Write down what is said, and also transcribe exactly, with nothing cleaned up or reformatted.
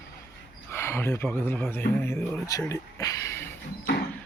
அப்படியே பக்கத்தில் பார்த்தீங்கன்னா இது ஒரு செடி.